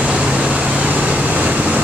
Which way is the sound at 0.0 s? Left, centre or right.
Centre.